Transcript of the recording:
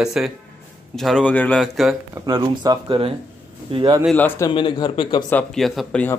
ऐसे झाड़ू वगैरह लगाकर अपना रूम साफ कर रहे हैं। तो याद नहीं लास्ट टाइम मैंने घर पे कब साफ किया था, पर यहाँ।